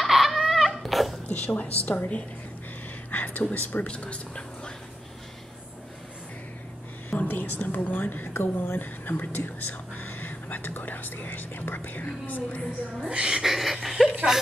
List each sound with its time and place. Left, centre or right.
0.0 s a sound: centre
1.3 s a woman's voice: left
3.1 s a sound: left
3.5 s speech: left
3.8 s speech: left
7.1 s a woman's voice: left
8.3 s speech: left
13.1 s speech: centre
13.4 s chuckle: centre